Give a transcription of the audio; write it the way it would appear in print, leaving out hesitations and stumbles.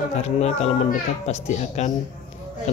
Karena kalau mendekat pasti akan.